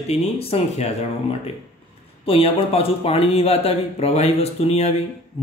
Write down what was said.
તેની સંખ્યા જાણવા માટે. તો અહીંયા પણ પાછું પાણીની વાત આવી, પ્રવાહી વસ્તુની આવી.